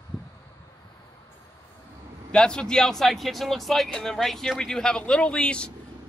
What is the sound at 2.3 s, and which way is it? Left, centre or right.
A man's voice, centre.